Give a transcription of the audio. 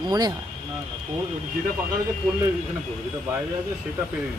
মনে হয়। না না, যেটা পাকা রয়েছে পড়লে এখানে পড়বে, যেটা বাইরে আছে সেটা পেরে।